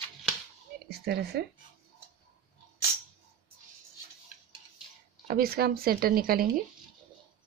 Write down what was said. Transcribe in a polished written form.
इस तरह से। अब इसका हम सेंटर निकालेंगे।